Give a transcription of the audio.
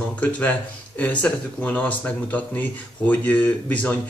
Van kötve. Szerettük volna azt megmutatni, hogy bizony.